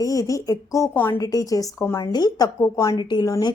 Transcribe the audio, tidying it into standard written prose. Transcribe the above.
ఇది ఎక్కువ క్వాంటిటీ చేసుకోమండి, తక్కువ క్వాంటిటీలోనే.